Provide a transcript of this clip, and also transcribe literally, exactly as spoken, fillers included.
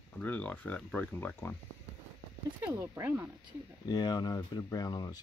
I'd really like for that broken black one. It's got a little brown on it too, though. Yeah, I know, a bit of brown on it.